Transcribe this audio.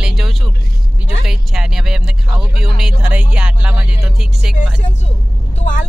લઈ જાઉં છું, બીજું કંઈ છે નહીં. હવે એમને ખાવું પીવું નહીં, ધરાઈ ગયા આટલામાં જ, તો ઠીક છે. તું.